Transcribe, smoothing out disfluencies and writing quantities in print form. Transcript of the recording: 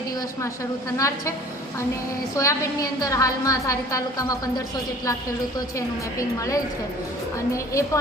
દિવસમાં શરૂ થનાર છે અને સોયાબીનની અંદર હાલમાં ધારી તાલુકામાં 1500 જેટલા ખેડૂતો છે એનું મેપિંગ મળેલ છે અને એ પણ.